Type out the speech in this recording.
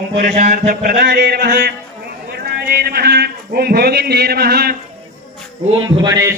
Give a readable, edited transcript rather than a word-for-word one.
ఓం పురుషార్థప్రదాయే నమః. ఓం పూర్ణాయే నమః. ఓం భోగిన్యే నమః. ఓం భువనేశ్వర.